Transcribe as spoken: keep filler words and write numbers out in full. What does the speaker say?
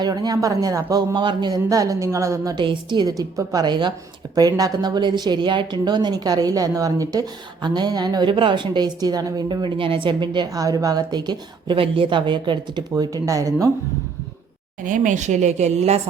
കാര്യമാണ് ഞാൻ പറഞ്ഞത്. അപ്പോൾ ഉമ്മ പറഞ്ഞു, എന്തായാലും നിങ്ങളതൊന്ന് ടേസ്റ്റ് ചെയ്തിട്ട് ഇപ്പോൾ പറയുക, എപ്പോഴും ഉണ്ടാക്കുന്ന പോലെ ഇത് ശരിയായിട്ടുണ്ടോ എന്ന് എനിക്കറിയില്ല എന്ന് പറഞ്ഞിട്ട് അങ്ങനെ ഞാൻ ഒരു പ്രാവശ്യം ടേസ്റ്റ് ചെയ്താണ്. വീണ്ടും വീണ്ടും ഞാൻ ആ ചെമ്പിന്റെ ആ ഒരു ഭാഗത്തേക്ക് ഒരു വലിയ തവയൊക്കെ എടുത്തിട്ട് പോയിട്ടുണ്ടായിരുന്നു. അങ്ങനെ മേശയിലേക്ക് എല്ലാ.